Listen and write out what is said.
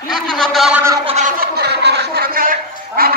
ইতিমধ্যে আমাদের উপজেলা চত্বরে প্রবেশ করেছে।